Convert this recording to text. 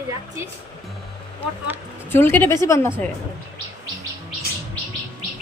যাচ্ছিস? চুল কেটে বেশি বদমাশ হয়ে গেছে।